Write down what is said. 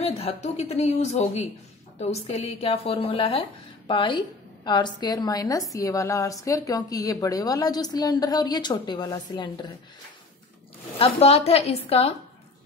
में धातु कितनी यूज होगी, तो उसके लिए क्या फॉर्मूला है, पाई are square minus ये वाला are square, क्योंकि ये बड़े वाला जो सिलेंडर है और ये छोटे वाला सिलेंडर है। अब बात है इसका।